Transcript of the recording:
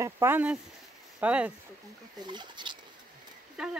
Panes, parece. Con cafelito. Quizás.